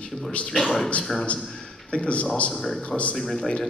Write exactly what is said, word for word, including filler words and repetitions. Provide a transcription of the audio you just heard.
Hubler's three-body experiments. I think this is also very closely related.